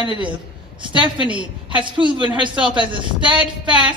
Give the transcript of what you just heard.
Stephanie has proven herself as a steadfast